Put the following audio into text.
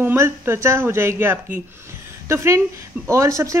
कोमल त्वचा हो जाएगी आपकी। तो फ्रेंड, और सबसे